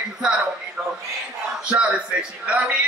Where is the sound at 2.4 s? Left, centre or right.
Centre.